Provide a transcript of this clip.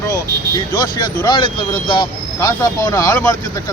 ಈ ಜೋಶಿಯ ದುರಾಡಳಿತದ ವಿರುದ್ಧ, ಕಸಾಪವನ್ನು ಹಾಳು ಮಾಡ್ತಿರ್ತಕ್ಕಂಥ.